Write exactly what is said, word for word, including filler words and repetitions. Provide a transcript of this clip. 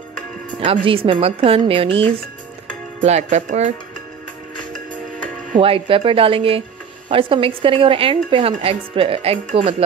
अब जी इसमें मक्खन, mayonnaise, black pepper, white pepper डालेंगे और इसको मिक्स करेंगे। और एंड पे हम एग्स एग को मतलब।